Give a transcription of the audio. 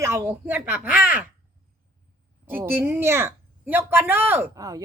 เหล้าเฮือนป้าพา ที่กินเนี่ย ยกก่อนเด้อ อ้าว